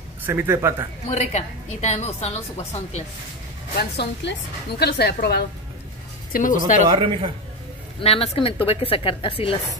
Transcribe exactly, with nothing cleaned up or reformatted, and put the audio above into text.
Semita de pata. Muy rica. Y también me gustaron los huauzontles. ¿Huauzontles? Nunca los había probado. Sí me gustaron. Barrio, mija. Nada más que me tuve que sacar así las